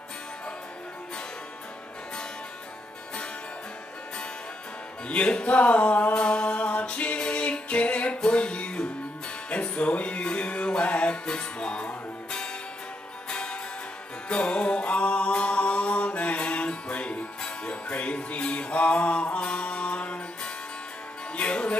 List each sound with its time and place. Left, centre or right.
5.0 s music: left